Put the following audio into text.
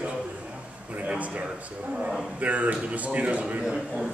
When it gets dark, so the mosquitoes have been.